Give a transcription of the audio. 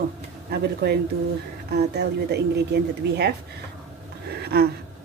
I will going to tell you the ingredients that we have.